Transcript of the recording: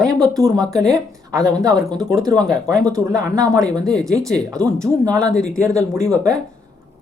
கோயம்புத்தூர் மக்களே அதை வந்து அவருக்கு வந்து கொடுத்துருவாங்க. கோயம்புத்தூர்ல அண்ணாமலை வந்து ஜெயிச்சு, அதுவும் ஜூன் 4ஆம் தேதி தேர்தல் முடிவப்ப.